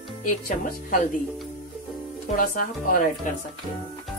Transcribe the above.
1 चम्मच हल्दी, थोड़ा सा आप और ऐड कर सकते हो।